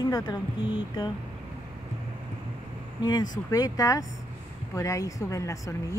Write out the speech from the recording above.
Lindo tronquito. Miren sus vetas, por ahí suben las hormiguitas.